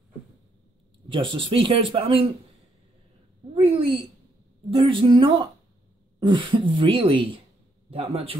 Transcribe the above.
Just the speakers, but I mean, really, there's not really that much.